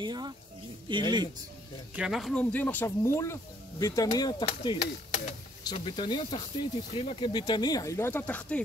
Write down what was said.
עילית. כי אנחנו עומדים עכשיו מול ביתניה תחתית. עכשיו, ביתניה תחתית התחילה כביתניה, היא לא הייתה תחתית.